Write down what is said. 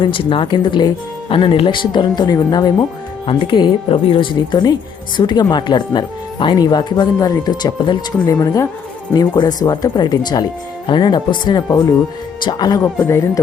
గురించి నాకెందుకులే అన్న నిర్లక్ష్య ధోరణితో నీవు ఉన్నావేమో. అందుకే ప్రభు ఈరోజు నీతోనే సూటిగా మాట్లాడుతున్నారు. ఆయన ఈ వాక్య భాగం ద్వారా నీతో చెప్పదలుచుకున్నదేమనగా, నీవు కూడా సువార్త ప్రకటించాలి. అలానే అపొస్తలుడైన పౌలు చాలా గొప్ప ధైర్యంతో.